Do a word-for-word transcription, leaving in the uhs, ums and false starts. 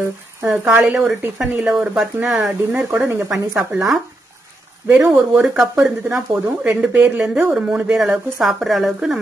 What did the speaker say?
காலையில ஒரு டிஃபன் இல்லை ஒரு பார்த்தீங்கன்னா டின்னர் கூட நீங்க பண்ணி சாப்பிடலாம். வெறும் ஒரு ஒரு கப் இருந்ததுன்னா போதும். ரெண்டு பேர்ல இருந்து ஒரு மூணு பேர் அளவுக்கு சாப்பிட்ற அளவுக்கு நம்ம.